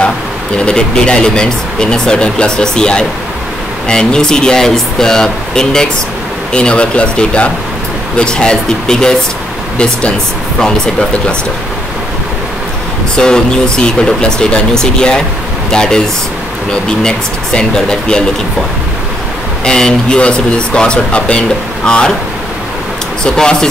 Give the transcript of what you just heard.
The data elements in a certain cluster CI, and new CDI is the index in our cluster data which has the biggest distance from the center of the cluster. So new C equal to cluster data new CDI, that is the next center that we are looking for. And you also do this cost.append R. So cost is